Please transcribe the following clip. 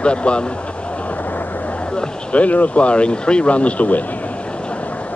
That one. Australia requiring 3 runs to win.